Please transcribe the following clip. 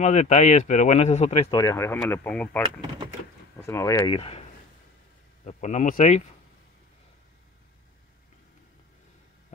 Más detalles, pero bueno, esa es otra historia. Déjame le pongo park, no se me vaya a ir. Le ponemos save.